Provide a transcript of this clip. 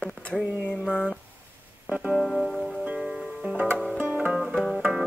3 months.